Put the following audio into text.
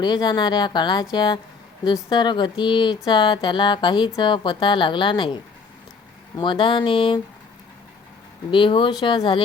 पुढे जाणाऱ्या काळाच्या दुस्तर गतीचा त्याला काहीच पत्ता लागला नाही. मदाने बेहोश झालेल्या.